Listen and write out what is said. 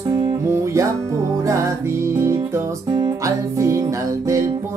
Muy apuraditos al final del